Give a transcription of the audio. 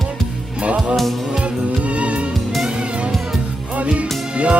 Mahallarına. Hani.